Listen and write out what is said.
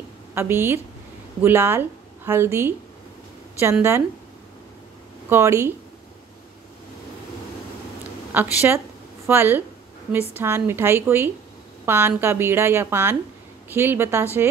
अबीर, गुलाल, हल्दी, चंदन, कौड़ी, अक्षत, फल, मिष्ठान मिठाई कोई, पान का बीड़ा या पान, खील बताशे।